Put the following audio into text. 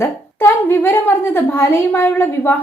താൻ വിവരമറിഞ്ഞത് ബാലയുമായുള്ള വിവാഹ.